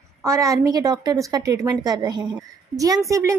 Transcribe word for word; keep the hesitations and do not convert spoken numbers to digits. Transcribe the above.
और आर्मी के डॉक्टर उसका ट्रीटमेंट कर रहे हैं। Jiang sibling.